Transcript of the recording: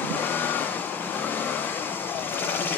(no speech)